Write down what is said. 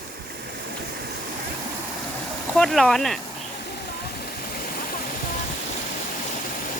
โคตรร้อนอ่ะ